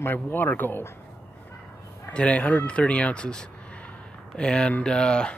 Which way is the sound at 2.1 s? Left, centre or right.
Left.